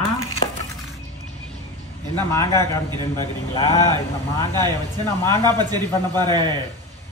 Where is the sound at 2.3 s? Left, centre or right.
Centre.